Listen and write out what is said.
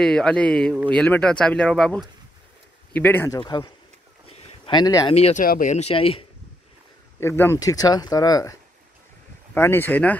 अलि हेलमेट र चाबी लिएर आऊ बाबु, कि बेडी खान्छौ खाऊ। फाइनली हामी यो चाहिँ अब हेर्नुहोस् यहाँ एकदम ठिक छ, तर पानी छैन।